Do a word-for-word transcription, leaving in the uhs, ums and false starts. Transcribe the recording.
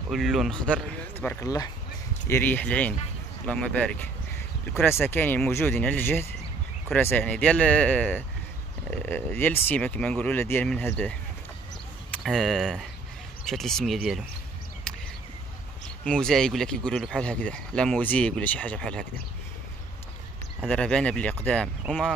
واللون خضر تبارك الله يريح العين، اللهم بارك. الكراسة كاينين موجودين على الجهد، كراسة يعني ديال ديال السيمه كما نقولوا، ولا ديال من هاد آه مشات لي السمية ديالو، موزايك ولا كيقولوا له بحال هكذا، لا موزيك ولا شي حاجة بحال هكذا. هذا راه باينة بلي قدام وما.